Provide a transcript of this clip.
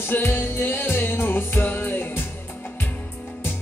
Scegliere non sai.